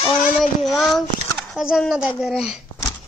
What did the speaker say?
Or I might be wrong, because I'm not that good at.